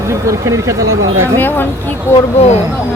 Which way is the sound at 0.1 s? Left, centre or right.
Right.